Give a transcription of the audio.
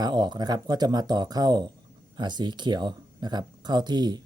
ออกนะครับ ก็จะมาต่อเข้าสีเขียวนะครับ เข้าที่